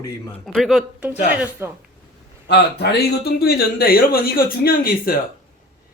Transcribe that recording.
우리만. 이거 뚱뚱해졌어. 아, 다리 이거 뚱뚱해졌는데 여러분 이거 중요한 게 있어요.